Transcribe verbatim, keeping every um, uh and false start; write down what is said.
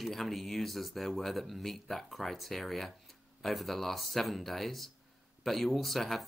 You how many users there were that meet that criteria over the last seven days, but you also have